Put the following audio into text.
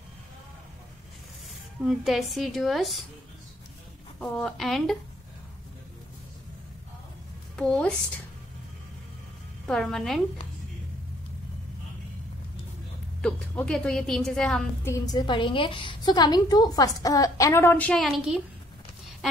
Deciduous and post permanent tooth. Okay, तो ये तीन चीजें हम तीन चीजें पढ़ेंगे। So coming to first anodontia, यानी कि।